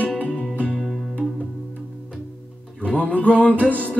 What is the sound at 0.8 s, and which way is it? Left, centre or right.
Music, centre.